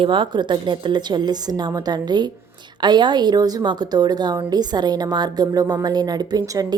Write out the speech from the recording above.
దేవా, కృతజ్ఞతలు చెల్లిస్తున్నాము తండ్రి. అయ్యా, ఈరోజు మాకు తోడుగా ఉండి సరైన మార్గంలో మమ్మల్ని నడిపించండి.